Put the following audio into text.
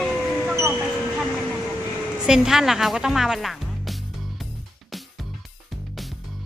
ต้องลองไปเซ็นทรัลกันนะครับ เซ็นทรัลล่ะคะก็ต้องมาวันหลัง